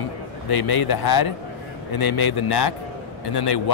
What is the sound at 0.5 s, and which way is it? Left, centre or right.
A man's voice, left.